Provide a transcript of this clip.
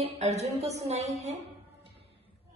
अर्जुन को सुनाई है।